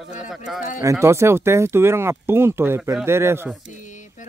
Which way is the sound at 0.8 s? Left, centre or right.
Centre.